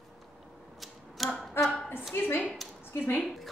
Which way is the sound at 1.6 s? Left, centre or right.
Centre.